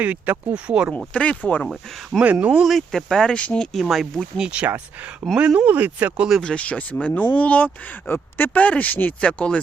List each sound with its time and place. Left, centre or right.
0.0 s speech: right
0.9 s speech: centre
1.6 s speech: centre
2.2 s speech: centre
2.6 s speech: centre
3.7 s speech: centre
4.4 s speech: centre
6.4 s speech: centre